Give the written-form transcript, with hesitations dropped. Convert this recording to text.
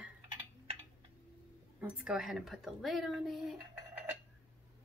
Let's go ahead and put the lid on it.